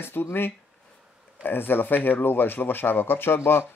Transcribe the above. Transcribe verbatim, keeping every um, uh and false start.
Tudni ezzel a fehér lóval és lovasával kapcsolatban.